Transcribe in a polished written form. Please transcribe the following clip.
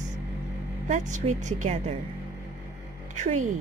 Let's read together. Tree.